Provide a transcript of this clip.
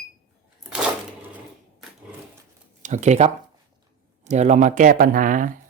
โอเคครับ เดี๋ยวเรามาแก้ปัญหา